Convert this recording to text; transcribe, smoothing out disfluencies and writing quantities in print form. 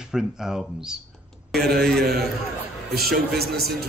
Different albums. We had a show business.